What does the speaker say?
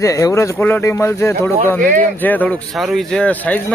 Average quality માલ છે, થોડુંક મીડિયમ છે, થોડુંક સારું છે સાઈઝમાં.